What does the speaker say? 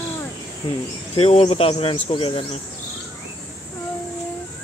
फिर और बता फ्रेंड्स को क्या करना है।